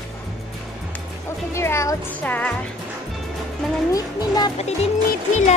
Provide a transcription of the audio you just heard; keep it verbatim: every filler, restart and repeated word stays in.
We'll figure out sa mga meat nila, pati din meat nila.